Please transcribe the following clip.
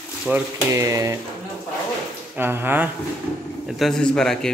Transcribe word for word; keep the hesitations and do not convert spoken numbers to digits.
Porque... No, para hoy. Ajá. Entonces, para que